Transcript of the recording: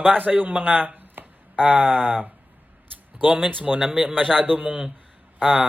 Basa yung mga comments mo na masyado mong